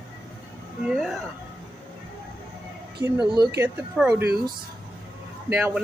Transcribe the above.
Yeah. Getting a look at the produce. Now, when